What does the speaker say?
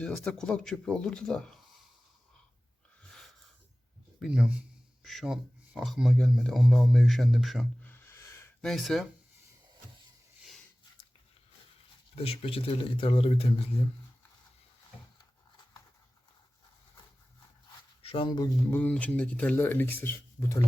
Aslında kulak çöpü olurdu da. Bilmiyorum. Şu an aklıma gelmedi. Onu da almaya üşendim şu an. Neyse. Bir de şu peçeteyle gitarları bir temizleyeyim. Şu an bunun içindeki teller eliksir. Bu teller.